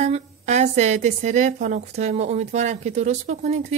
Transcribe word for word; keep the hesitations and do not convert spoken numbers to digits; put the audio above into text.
از دسر پاناکوتای ما. امیدوارم که درست بکنین. توی.